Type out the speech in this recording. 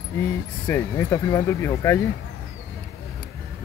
Y 6. ¿No está filmando el viejo calle?